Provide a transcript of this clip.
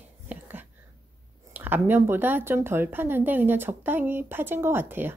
약간 앞면보다 좀 덜 팠는데 그냥 적당히 파진 것 같아요.